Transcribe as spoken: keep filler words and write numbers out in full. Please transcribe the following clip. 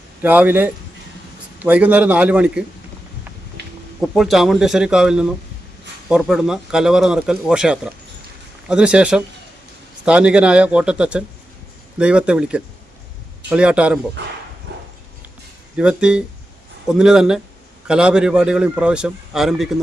രാവിലെ വൈകുന്നേരം നാല് മണിക്ക് കുപ്പോൾ ചാമുണ്ടേശ്വരി കാവിൽ നിന്നും പുറപ്പെടുന്ന കലവറ നിറക്കൽ ഘോഷയാത്ര. അതിനുശേഷം സ്ഥാനികനായ കോട്ടത്തച്ഛൻ ദൈവത്തെ വിളിക്കൽ, കളിയാട്ടാരംഭം. ഇരുപത്തി ഒന്നിന് തന്നെ കലാപരിപാടികളും ഇപ്രാവശ്യം ആരംഭിക്കുന്നു.